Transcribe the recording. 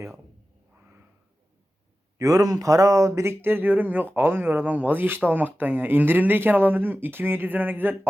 Ya. Diyorum para al biriktir diyorum, yok almıyor adam, vazgeçti almaktan ya. İndirimdeyken alamadım, 2700 lira ne güzel.